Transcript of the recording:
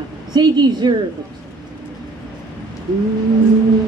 They deserve it.